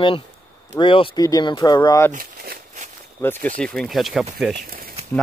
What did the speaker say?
Reel, Speed Demon Pro rod. Let's go see if we can catch a couple fish.